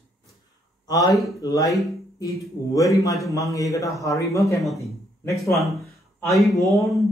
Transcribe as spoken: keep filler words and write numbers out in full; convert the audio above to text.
I like it very much. මං ඒකට හරිම කැමතියි. Next one, I want.